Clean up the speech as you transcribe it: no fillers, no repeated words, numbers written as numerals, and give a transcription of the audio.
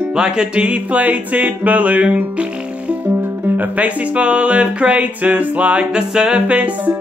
like a deflated balloon. Her face is full of craters like the surface.